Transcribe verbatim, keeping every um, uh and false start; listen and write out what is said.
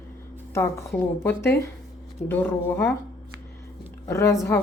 Так, хлопоты, дорога, разговор.